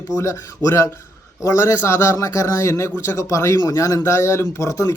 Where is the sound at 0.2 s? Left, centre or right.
Left.